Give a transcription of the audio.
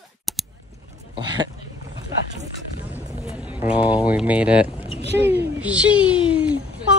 What? Hello, we made it. She.